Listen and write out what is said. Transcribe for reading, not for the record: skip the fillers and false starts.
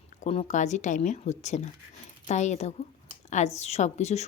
কোনো কাজই টাইমে হচ্ছে না। তাই দেখো আজ সব কিছু।